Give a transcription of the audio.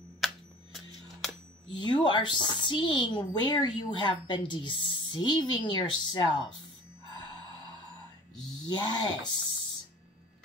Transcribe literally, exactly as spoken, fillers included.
You are seeing where you have been deceiving yourself. Yes.